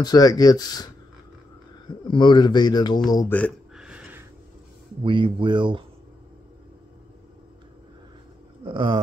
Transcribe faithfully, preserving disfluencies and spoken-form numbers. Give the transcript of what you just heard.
Once that gets motivated a little bit, we will uh,